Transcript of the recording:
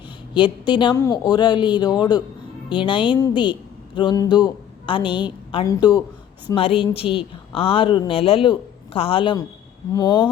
ఎత్తినం ఉరలినోడు ఇణైంది రుందు అని అంటూ స్మరించి 6 నెలలు కాలం.